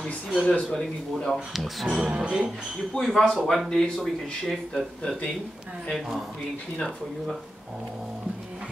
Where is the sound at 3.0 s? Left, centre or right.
Centre.